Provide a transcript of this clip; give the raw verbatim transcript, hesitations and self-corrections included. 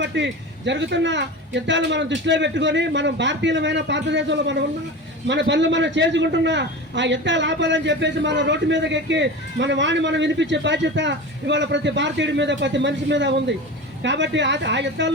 కాబట్టి జరుగుతున్న యుద్ధాలు మనం దృష్టిలో పెట్టుకొని, మనం భారతీయులమైన భారతదేశంలో మనం ఉన్న మన పనులు మనం చేసుకుంటున్న ఆ యుద్ధాలు ఆపాలని చెప్పేసి మనం రోడ్డు మీదకి ఎక్కి మన వాణి మనం వినిపించే బాధ్యత ఇవాళ ప్రతి భారతీయుడి మీద, ప్రతి మనిషి మీద ఉంది. కాబట్టి ఆ- ఆ యుద్ధాలు.